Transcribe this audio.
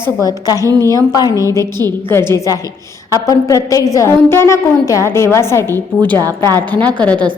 सोबत काही नियम पाळणे देखील गरजेचं आहे. आपण प्रत्येकजण कोणत्या ना कोणत्या देवासाठी पूजा प्रार्थना करत असतो.